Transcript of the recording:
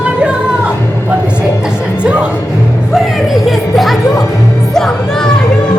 Побіжить на Шевчук, вириє гадюк, зо мною!